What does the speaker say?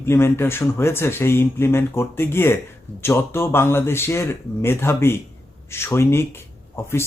Implementation হয়েছে, সেই implement করতে গিয়ে যত বাংলাদেশের মেধাবী সৈনিক, অফিসার।